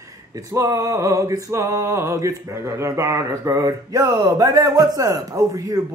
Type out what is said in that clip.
It's log, it's log, it's better than bad, it's good. Yo, baby, what's up? Over here,